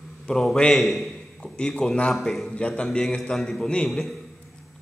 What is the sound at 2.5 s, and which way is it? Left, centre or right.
A man's voice, centre.